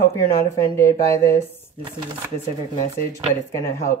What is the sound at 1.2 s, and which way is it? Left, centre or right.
Speech, centre.